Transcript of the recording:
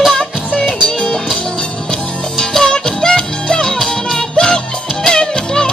I can see. For direction I walk in the